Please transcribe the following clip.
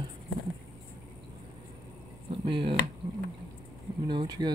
Let me know what you guys.